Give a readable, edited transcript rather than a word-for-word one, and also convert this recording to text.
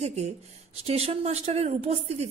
থেকে স্টেশন মাস্টারের উপস্থিতিতে।